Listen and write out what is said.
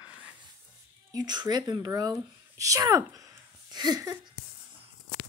You tripping, bro. Shut up!